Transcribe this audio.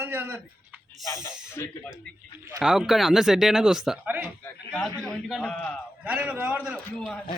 ఒక్క అందరు సెట్ అయినాక వస్తా.